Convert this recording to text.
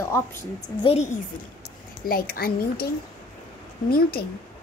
Options very easily, like unmuting, muting,